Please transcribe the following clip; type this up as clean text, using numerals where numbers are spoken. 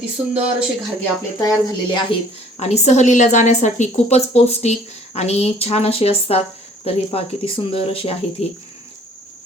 सुंदर असे घारगे आपले तयार झालेले आहेत आणि सहलीला जाण्यासाठी खूपच पौष्टिक आणि छान असे असतात. तर हे पहा किती सुंदर असे आहेत हे.